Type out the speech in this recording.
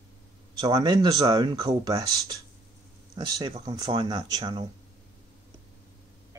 So I'm in the zone called Best. Let's see if I can find that channel.